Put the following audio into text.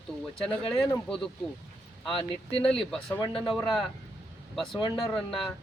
ವಚನಗಳೇ ನಮ್ಮ ಬದುಕು. ಆ ನಿಟ್ಟಿನಲ್ಲಿ ಬಸವಣ್ಣನರನ್ನು.